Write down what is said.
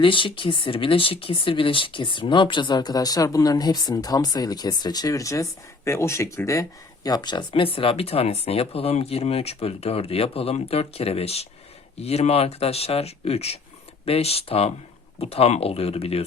Bileşik kesir, bileşik kesir, bileşik kesir. Ne yapacağız arkadaşlar? Bunların hepsini tam sayılı kesire çevireceğiz ve o şekilde yapacağız. Mesela bir tanesini yapalım. 23 bölü 4'ü yapalım. 4 kere 5 20 arkadaşlar. 3. 5 tam. Bu tam oluyordu biliyorsunuz.